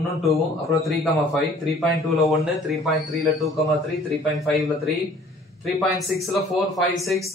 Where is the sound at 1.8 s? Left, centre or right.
Centre.